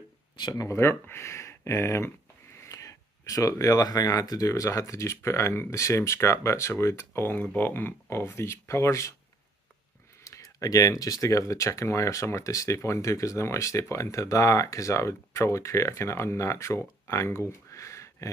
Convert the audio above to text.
sitting over there. So the other thing I had to do was I had to just put in the same scrap bits of wood along the bottom of these pillars. Again, just to give the chicken wire somewhere to staple into, because I didn't want to staple it into that, because that would probably create a kind of unnatural angle.